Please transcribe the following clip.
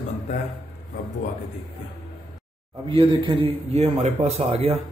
बनता है, अब वो आके देखते हैं। अब ये देखें जी, ये हमारे पास आ गया।